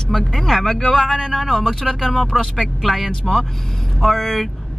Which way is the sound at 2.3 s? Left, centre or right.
Right.